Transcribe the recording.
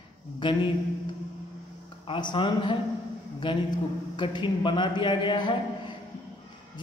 गणित आसान है, गणित को कठिन बना दिया गया है।